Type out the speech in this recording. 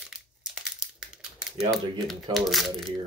The odds are getting color out of here.